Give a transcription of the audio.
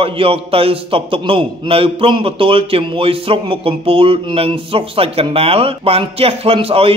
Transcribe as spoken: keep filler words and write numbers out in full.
យកទៅស្តុកទុកនោះ នៅព្រំប្រទល់ជាមួយស្រុកមុខកំពូលនិងស្រុកខ្សាច់កណ្ដាល បានជះក្លិនស្អុយ។